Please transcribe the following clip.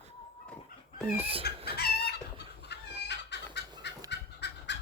Ось.